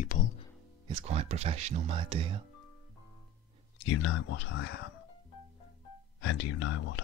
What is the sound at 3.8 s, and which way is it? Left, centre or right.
Speech, left.